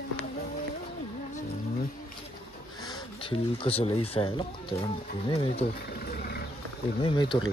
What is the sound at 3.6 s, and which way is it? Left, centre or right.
Speech, left.